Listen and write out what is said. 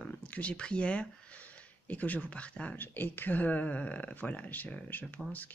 Que j'ai pris hier et que je vous partage et que voilà, je pense.